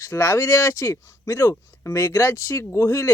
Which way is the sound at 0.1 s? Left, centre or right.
Left.